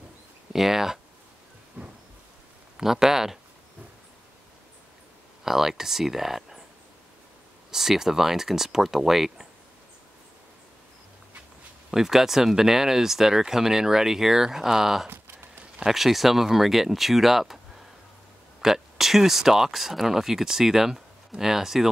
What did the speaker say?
Yeah, not bad. I like to see that. See if the vines can support the weight. We've got some bananas that are coming in ready here. Actually, some of them are getting chewed up. Got two stalks. I don't know if you could see them. Yeah, see the